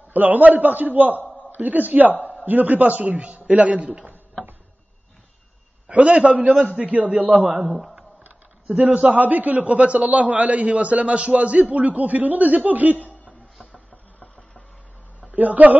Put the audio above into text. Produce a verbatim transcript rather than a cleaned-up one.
Alors Omar est parti le voir. Il dit: qu'est-ce qu'il y a? Il dit: ne prie pas sur lui. Et il n'a rien dit d'autre. Hudayfa ibn Yaman, c'était qui, radiallahu anhu? C'était le sahabi que le prophète sallallahu alayhi wa sallam a choisi pour lui confier le nom des hypocrites. Et quand